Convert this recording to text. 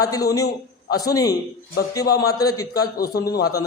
उणीव असूनही भक्तिभाव मात्र तितकाच ओसंडून वाहताना.